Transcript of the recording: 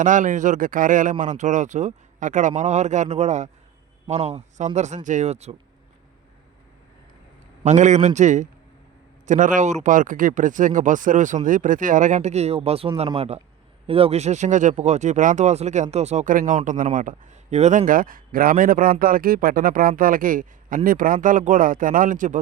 తెనాలి నియోజకవర్గ కార్యాలయం మనం చూడవచ్చు. అక్కడ మనోహర్ గారిని కూడా మనం సందర్శన చేయవచ్చు. మంగళగిరి నుంచి చినరావూరు పార్కుకి ప్రత్యేకంగా బస్సు సర్వీస్ ఉంది. ప్రతి అరగంటకి ఒక బస్సు ఉందన్నమాట. ఇది ఒక విశేషంగా చెప్పుకోవచ్చు. ఈ ప్రాంతవాసులకి ఎంతో సౌకర్యంగా ఉంటుందన్నమాట. ఈ విధంగా గ్రామీణ ప్రాంతాలకి, పట్టణ ప్రాంతాలకి, అన్ని ప్రాంతాలకు కూడా తెనాలి నుంచి బస్సు.